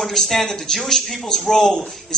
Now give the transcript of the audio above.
Understand that the Jewish people's role is